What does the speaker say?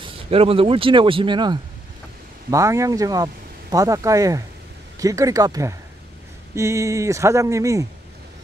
여러분들 울진에 오시면은 망양정 앞 바닷가에 길거리 카페, 이 사장님이